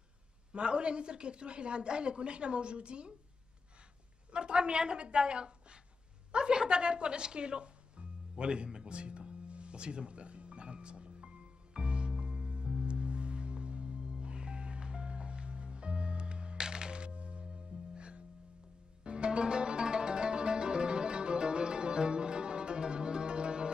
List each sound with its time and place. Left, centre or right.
0.5 s a woman's voice: right
4.3 s a woman's voice: right
8.8 s music: right